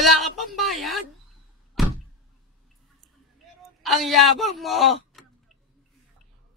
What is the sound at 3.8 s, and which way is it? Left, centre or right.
Speech, centre.